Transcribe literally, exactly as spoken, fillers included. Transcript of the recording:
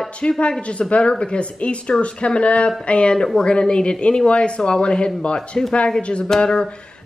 Two packages of butter because Easter's coming up and we're gonna need it anyway, so I went ahead and bought two packages of butter.